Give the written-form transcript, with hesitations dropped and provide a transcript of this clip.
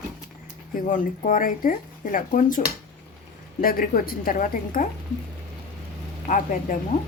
ఇదిగోండి కూర అయితే ఇలా కొంచెం దగ్గరికి వచ్చిన తర్వాత ఇంకా ఆపేద్దాము.